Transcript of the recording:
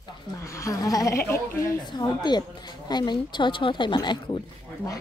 បាយ សោយទៀតហើយមិញឈរឈរថៃបានអេសគូត។